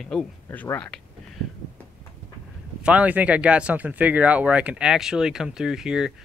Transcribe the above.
Oh, there's a rock. Finally think I got something figured out where I can actually come through here.